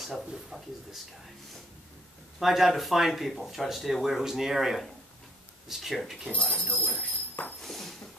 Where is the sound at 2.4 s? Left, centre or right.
Centre.